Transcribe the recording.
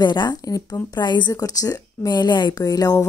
വരാം. ഇനിയിപ്പം പ്രൈസ് കുറച്ച് മേലെ ആയിപ്പോയില്ല, ഓവർ.